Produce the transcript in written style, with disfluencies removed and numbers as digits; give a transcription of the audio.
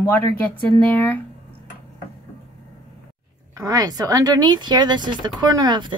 Water gets in there. All right, so underneath here, this is the corner of the